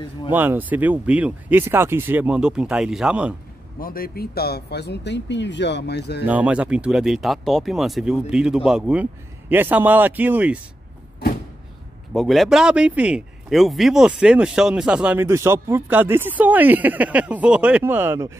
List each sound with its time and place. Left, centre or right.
0.3 s speech: centre
3.8 s speech: left
6.2 s speech: centre
12.1 s speech: centre